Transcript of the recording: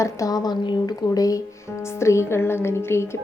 കർത്താവ് അങ്ങയോട് കൂടെ, സ്ത്രീകൾ അങ്ങ് അനുഗ്രഹിക്കപ്പെട്ടവളാകുന്നു.